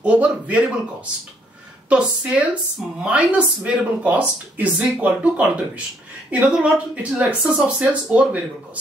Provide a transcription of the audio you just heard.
over variable cost. तो sales minus variable cost is equal to contribution. In other words, it is excess of sales over variable cost.